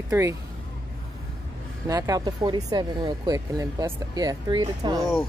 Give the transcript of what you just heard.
Three. Knock out the 47 real quick and then bust up. Yeah, three at a time. Bro.